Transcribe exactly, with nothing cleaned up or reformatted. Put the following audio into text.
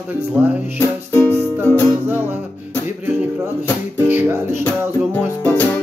Зла и счастья старого зала, и прежних радостей, печали, разум мой спасет.